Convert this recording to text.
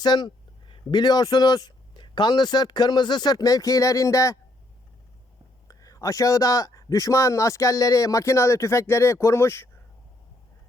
Biliyorsunuz Kanlı Sırt, Kırmızı Sırt mevkilerinde aşağıda düşman askerleri makinalı tüfekleri kurmuş.